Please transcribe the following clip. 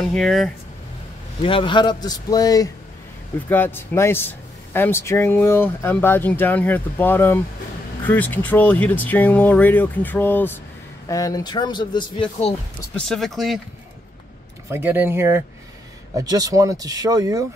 Here we have a head-up display. We've got nice M steering wheel, M badging down here at the bottom, cruise control, heated steering wheel, radio controls. And in terms of this vehicle specifically, if I get in here, I just wanted to show you.